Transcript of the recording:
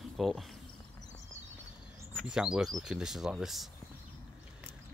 But you can't work with conditions like this.